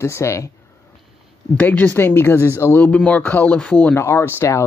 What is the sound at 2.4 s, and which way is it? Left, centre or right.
Speech, left.